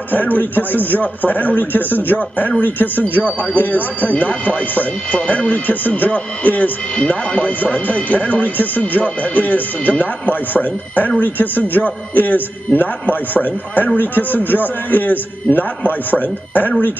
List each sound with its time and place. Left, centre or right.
0.1 s speech: left
7.0 s speech: left